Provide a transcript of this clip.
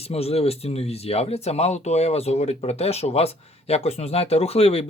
Можливості нові з'являться. Мало того, Евас говорить про те, що у вас якось, ну знаєте, рухливий.